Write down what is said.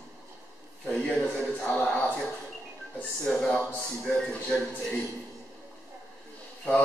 فهي نزلت على عاتق السادة والسيدات رجال التعليم.